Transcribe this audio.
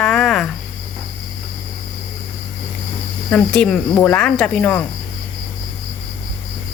น้ำจิ้มโบราณจ้าพี่น้อง